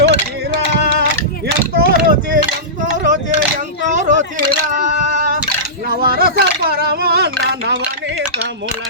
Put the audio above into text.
రుచిరా, ఎంతో రుచి, ఎంతో రుచి, ఎంతో రుచిరా, నవరస పరమాన్న నవనీతముల.